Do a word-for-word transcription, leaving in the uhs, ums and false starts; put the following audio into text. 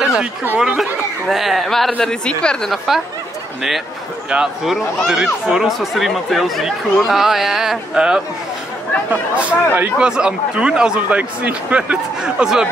Ziek geworden. Nee, waren er die ziek werden of wat? Nee, ja, voor ons, de rit voor ons was er iemand heel ziek geworden. Oh ja. Uh, maar ik was aan het doen alsof dat ik ziek werd. Als we